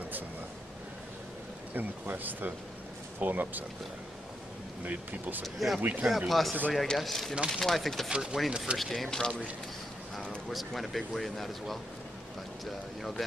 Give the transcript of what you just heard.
In the quest to pull an upset there. Made people say, hey, we can do this. Possibly, I guess. You know, well, I think winning the first game probably went a big way in that as well. But you know, then.